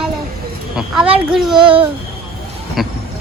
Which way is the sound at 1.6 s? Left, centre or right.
Centre.